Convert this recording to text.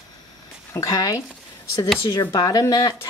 Okay, so this is your bottom mat.